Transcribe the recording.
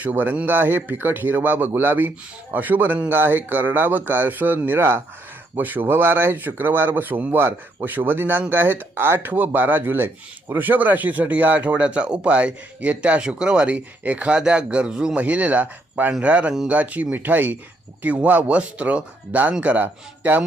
शुभ रंग आहे फिकट हिरवा व गुलाबी. अशुभ रंग आहे करडा व काळसर निळा व शुभवार आहेत शुक्रवार व सोमवार व शुभ दिनांक आहेत 8 व 12 जुलै. वृषभ राशीसाठी या आठवड्याचा उपाय, येत्या शुक्रवारी एखाद्या गरजू महिलेला पांढऱ्या रंगाची मिठाई किंवा वस्त्र दान करा. त्यामुळे.